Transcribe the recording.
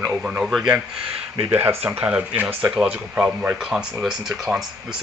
And over and over again. Maybe I have some kind of, psychological problem where I constantly listen to the